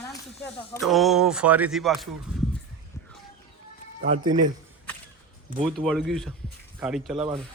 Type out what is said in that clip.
તો ફરીથી પાછું આરતીને ભૂત વળગ્યું છે ગાડી ચલાવવાનું.